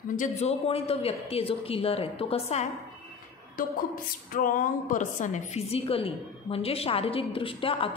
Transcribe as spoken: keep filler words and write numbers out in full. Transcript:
म्हणजे जो कोणी तो व्यक्ती आहे, जो किलर आहे, तो कसा आहे? तो खूप स्ट्रॉंग पर्सन आहे फिजिकली, म्हणजे शारीरिकदृष्ट्या.